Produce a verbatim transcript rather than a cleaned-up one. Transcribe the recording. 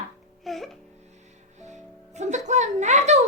Fındıklar nerede?